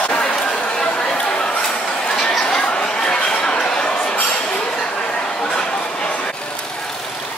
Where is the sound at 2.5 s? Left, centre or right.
Left.